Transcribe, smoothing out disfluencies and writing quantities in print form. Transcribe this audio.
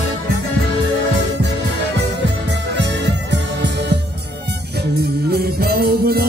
Przyjechał.